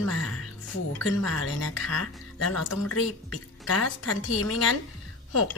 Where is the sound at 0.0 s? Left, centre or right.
Left.